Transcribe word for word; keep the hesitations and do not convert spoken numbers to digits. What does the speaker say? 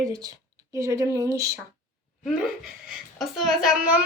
Wiedzieć. Jest ode mnie niższa. Osoba za mną.